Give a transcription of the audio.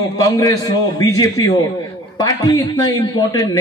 कांग्रेस हो, बीजेपी हो, पार्टी इतना इंपॉर्टेंट।